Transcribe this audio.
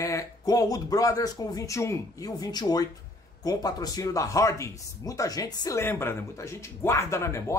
Com a Wood Brothers com o 21 e o 28 com o patrocínio da Hardee's. Muita gente se lembra, né? Muita gente guarda na memória.